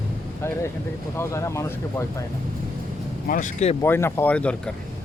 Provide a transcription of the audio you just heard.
তাই এরা এখান থেকে কোথাও যায় না, মানুষকে ভয় পায় না। মানুষকে ভয় না পাওয়ারই দরকার।